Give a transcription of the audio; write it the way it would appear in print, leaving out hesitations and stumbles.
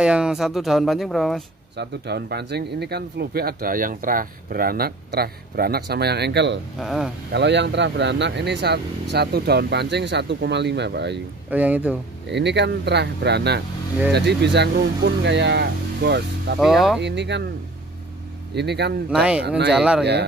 Yang satu daun pancing berapa, Mas? Satu daun pancing ini kan flobek ada yang terah beranak sama yang engkel. Kalau yang terah beranak ini satu daun pancing 1,5 Pak Ayu. Oh, yang itu. Ini kan terah beranak. Yeah. Jadi bisa ngerumpun kayak bos. Tapi yang ini kan naik, menjalar ya.